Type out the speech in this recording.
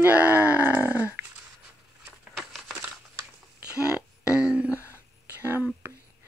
Yeah. Cat in the camping.